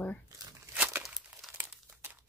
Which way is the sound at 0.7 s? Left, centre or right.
Right.